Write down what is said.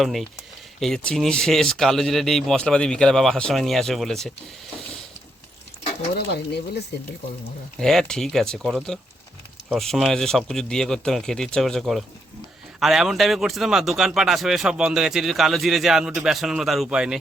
নেই। এই যে চিনি শেষ, কালো জিরে নেই, মশলাপাতি বিকালে বাবা আসার সময় নিয়ে আসবে বলেছে। ওরা বাড়ি নেই বলে সিম্পল কলম ওরা। হ্যাঁ ঠিক আছে, করো তো। সবসময় যে সব কিছু দিয়ে করতে হবে, খেতে ইচ্ছা করছে করো। আর এমন টাইমে করছে তো মা, দোকানপাট আশেপাশে সব বন্ধ গেছে, একটু কালো জিরে যে আনবো, একটু বেসন আনবো, তার উপায় নেই।